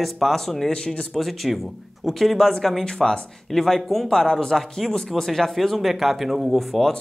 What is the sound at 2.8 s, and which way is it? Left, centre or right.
Speech, centre.